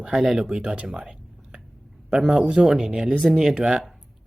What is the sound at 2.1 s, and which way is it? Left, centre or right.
Speech, centre.